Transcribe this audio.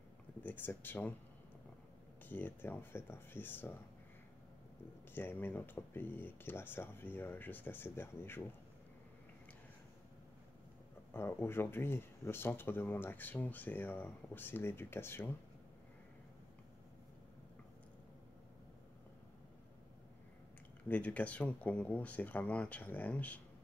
d'exception, qui était en fait un fils qui a aimé notre pays et qui l'a servi jusqu'à ses derniers jours. Aujourd'hui, le centre de mon action, c'est aussi l'éducation. L'éducation au Congo, c'est vraiment un challenge.